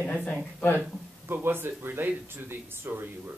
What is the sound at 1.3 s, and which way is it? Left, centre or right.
Speech, right.